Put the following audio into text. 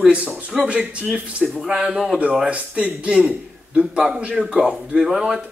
Les sens. L'objectif, c'est vraiment de rester gainé, de ne pas bouger le corps. Vous devez vraiment être